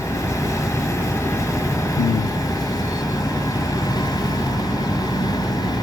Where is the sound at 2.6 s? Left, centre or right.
Left.